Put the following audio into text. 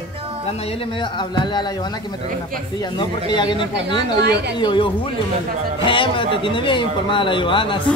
La Nayeli me dijo hablarle a la Giovanna que me traiga una pastilla. No, porque ella viene en camino y yo, Julio, me dijo, te tiene bien informada la Giovanna.